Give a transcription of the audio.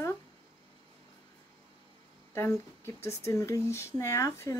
Dann gibt es den Riechnerv.